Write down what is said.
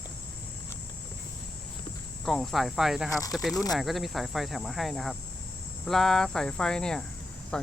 กล่องสายไฟนะครับ จะเป็นรุ่นไหนก็จะมีสายไฟแถมมาให้นะครับ เวลาสายไฟเนี่ย